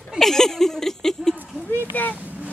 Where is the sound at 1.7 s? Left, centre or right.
Left.